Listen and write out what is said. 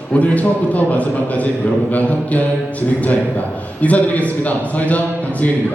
오늘 처음부터 마지막까지 여러분과 함께할 진행자입니다. 인사드리겠습니다. 사회자 강승현입니다.